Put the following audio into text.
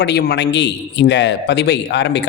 வணங்கி இந்த பதிவை ஆரம்பிக்க.